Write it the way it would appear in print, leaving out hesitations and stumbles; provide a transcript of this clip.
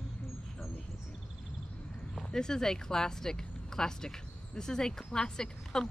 This is a classic. This is a classic pumpkin.